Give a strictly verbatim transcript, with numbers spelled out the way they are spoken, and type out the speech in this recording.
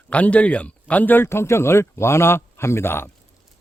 관절염, 관절 통증을 완화합니다.